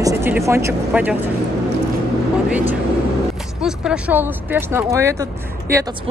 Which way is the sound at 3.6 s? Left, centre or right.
Centre.